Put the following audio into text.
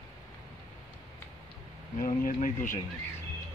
My o jednej dłużej nic.